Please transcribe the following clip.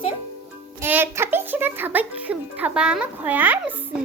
Tabii ki de tabağıma koyar mısın?